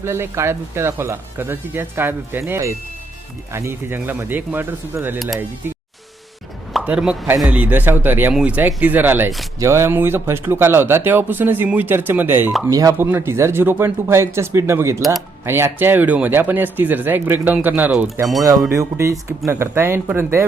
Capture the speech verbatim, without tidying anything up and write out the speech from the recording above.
आपल्याला एक काळ्या बिबट्या दाखवला. कदाचित याच काळ्या बिबट्याने आहेत आणि इथे जंगलामध्ये एक मर्डर सुद्धा झालेला आहे जिथे. तर मग फायनली दशावतार या मूवीचा एक टीजर आलाय. जेव्हा या मूवीचा फर्स्ट लुक आला होता, तेव्हापासूनच ही मूवी चर्चेमध्ये आहे. मी हा पूर्ण teaser zero point two फाईव्हच्या स्पीडनं बघितला आणि आजच्या या व्हिडिओमध्ये आपण या टीजरचा एक ब्रेकडाऊन करणार आहोत. त्यामुळे हा व्हिडिओ कुठेही स्किप न करता एंडपर्यंत.